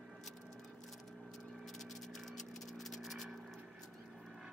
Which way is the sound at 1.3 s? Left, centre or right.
Centre.